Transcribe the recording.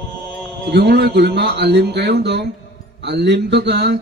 Yongloi kulima alim kayong dong, alim baka.